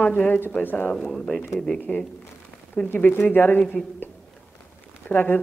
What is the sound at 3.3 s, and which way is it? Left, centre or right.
Speech, left.